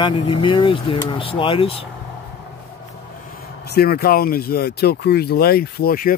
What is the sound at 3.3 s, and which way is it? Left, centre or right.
Speech, left.